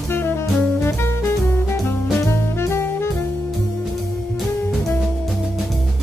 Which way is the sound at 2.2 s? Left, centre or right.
Left.